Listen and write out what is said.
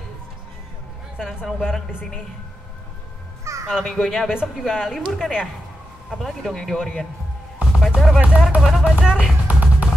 Senang-senang bareng di sini. Malam minggunya besok juga libur kan ya? Apalagi dong yang di Orient. Pacar, pacar, kemana pacar?